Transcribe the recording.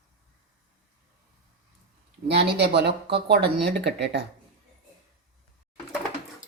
ഞാനിതേപോലെ ഒക്കെ കുടഞ്ഞെടുക്കട്ടെ കേട്ടോ.